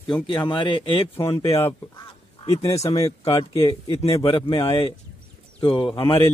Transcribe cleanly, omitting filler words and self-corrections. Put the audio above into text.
क्योंकि हमारे एक फ़ोन पे आप इतने समय काट के इतने बर्फ़ में आए, तो हमारे।